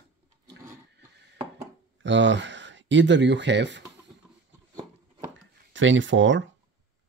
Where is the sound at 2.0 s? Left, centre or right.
Right.